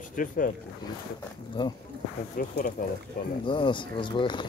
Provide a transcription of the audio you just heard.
40 лева по количката. Да. Компресора да Да, аз разбрах.